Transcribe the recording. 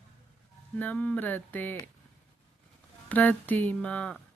ನಮ್ರತೆ, ಪ್ರತಿಮಾ.